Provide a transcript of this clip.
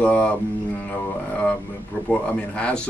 I mean, has